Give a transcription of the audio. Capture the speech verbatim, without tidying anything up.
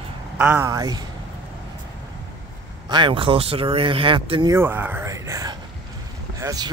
I, I am closer to Ram Hat than you are right now. That's